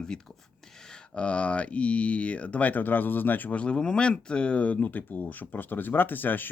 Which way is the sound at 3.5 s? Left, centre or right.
Left.